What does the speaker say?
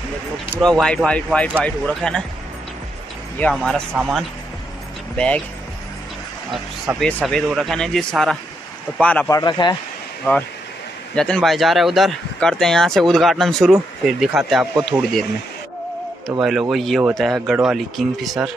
देख लो पूरा white white white white हो रखा है ना। ये हमारा सामान बैग और सफ़ेद सफ़ेद हो रखा है ना जी सारा, तो पाला पड़ रखा है। और जतिन भाई जा रहे हैं उधर, करते हैं यहाँ से उद्घाटन शुरू, फिर दिखाते हैं आपको थोड़ी देर में। तो भाई लोगों ये होता है गढ़वाली किंगफिशर।